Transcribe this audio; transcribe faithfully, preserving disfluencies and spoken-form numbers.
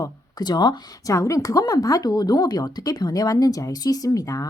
그죠? 자, 우린 그것만 봐도 농업이 어떻게 변해왔는지 알 수 있습니다.